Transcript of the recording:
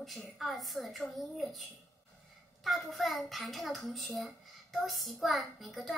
指二次重音乐曲。大部分弹唱的同学都习惯每个段。